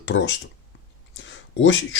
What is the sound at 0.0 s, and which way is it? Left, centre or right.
A man's voice, left.